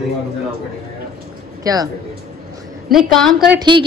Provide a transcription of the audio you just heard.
क्या नहीं काम करे ठीक।